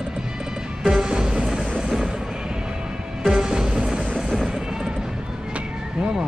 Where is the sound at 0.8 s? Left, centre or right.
Centre.